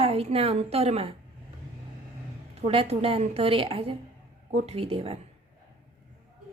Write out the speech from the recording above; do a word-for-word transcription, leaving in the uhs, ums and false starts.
આવી રીતના અંતરમાં થોડા થોડા અંતરે આ ગોઠવી દેવાનું.